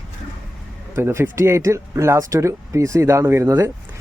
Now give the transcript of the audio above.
പിന്നെ 58-ൽ ലാസ്റ്റ് ഒരു പീസ് ഇതാണ് വരുന്നത്.